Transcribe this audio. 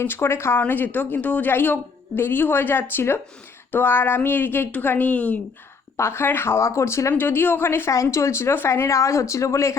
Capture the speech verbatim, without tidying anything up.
করে খাওয়ানো যেত, কিন্তু যাই হোক দেরি হয়ে যাচ্ছিলো। তো আর আমি এদিকে একটুখানি পাখার হাওয়া করছিলাম, যদিও ওখানে ফ্যান চলছিল, ফ্যানের আওয়াজ হচ্ছিলো বলে।